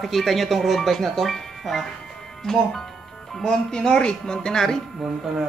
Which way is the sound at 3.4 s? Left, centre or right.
Centre.